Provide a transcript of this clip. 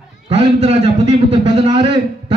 காளிமுத்துராஜா Puthiyamputhur 16.